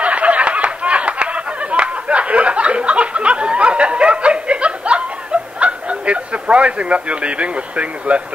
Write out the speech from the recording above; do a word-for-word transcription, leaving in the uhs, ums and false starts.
It's surprising that you're leaving with things left.